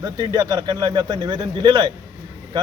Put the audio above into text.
Dutt India कारखान्याला आम्ही आता निवेदन दिलेलं आहे.